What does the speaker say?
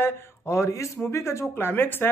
और इस मूवी का जो क्लाइमेक्स है।